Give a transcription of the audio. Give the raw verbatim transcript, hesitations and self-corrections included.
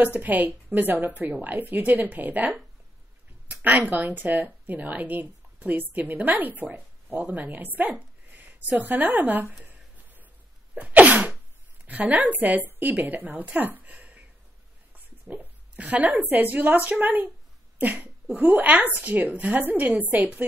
To pay mezonot for your wife. You didn't pay them. I'm going to, you know, I need, please give me the money for it. All the money I spent. So Hanan Amar, Hanan says, Ibed maotach. Excuse me. Hanan says, you lost your money. Who asked you? The husband didn't say, please.